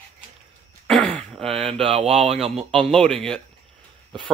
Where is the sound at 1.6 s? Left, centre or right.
Right.